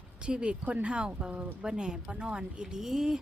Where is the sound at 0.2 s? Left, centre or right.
Right.